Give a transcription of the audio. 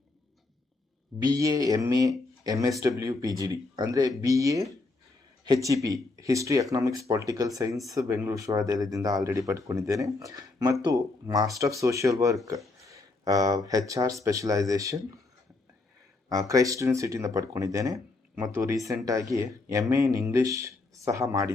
BA, MA, MSW, PGD, ಅಂದರೆ BA HEP, History, Economics, Political Science Bengaluru ವಿಶ್ವವಿದ್ಯಾಲಯದಿಂದ already ಪಡ್ಕೊಂಡಿದ್ದೇನೆ. ಮತ್ತು Master of Social Work HR specialization Christ ಯೂನಿವರ್ಸಿಟಿಯಿಂದ ಪಡ್ಕೊಂಡಿದ್ದೇನೆ. ಮತ್ತು ರೀಸೆಂಟಾಗಿ MA in English ಸಹ ಮಾಡಿ.